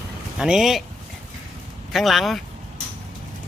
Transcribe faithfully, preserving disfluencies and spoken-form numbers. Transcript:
อันนี้ ข้างหลัง